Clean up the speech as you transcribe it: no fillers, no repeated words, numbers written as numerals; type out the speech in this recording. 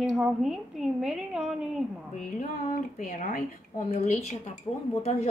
Limpinho, brilhando, hein, irmã? Brilhando, peraí. Ó, meu leite já tá pronto, botar na